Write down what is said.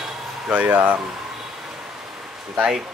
Rồi hành tây.